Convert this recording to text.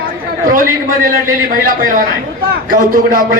Pro league मध्ये लढलेली महिला पैलवान आहे. कौतुक डापळे.